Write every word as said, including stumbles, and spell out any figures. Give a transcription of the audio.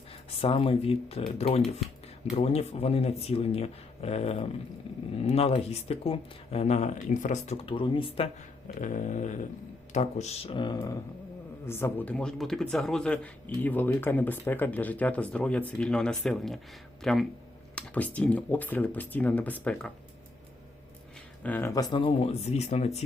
Саме від дронів. Дронів вони націлені е, на логістику, е, на інфраструктуру міста. Е, Також е, заводи можуть бути під загрозою і велика небезпека для життя та здоров'я цивільного населення. Прям постійні обстріли, постійна небезпека. Е, В основному, звісно, націлені.